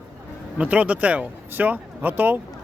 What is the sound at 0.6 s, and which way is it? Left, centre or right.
Speech, right.